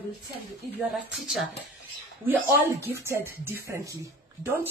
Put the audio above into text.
Will tell you, if you are a teacher, we are all gifted differently. Don't